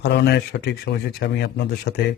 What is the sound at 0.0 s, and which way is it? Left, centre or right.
A man's voice, left.